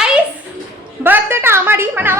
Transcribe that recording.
বার্থডেটা আমারই, মানে।